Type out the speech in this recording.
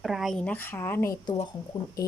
อะไรนะคะในตัวของคุณเ